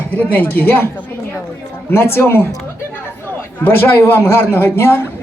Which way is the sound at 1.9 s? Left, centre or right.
Left.